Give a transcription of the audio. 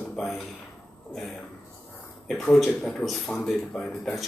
By a project that was funded by the Dutch.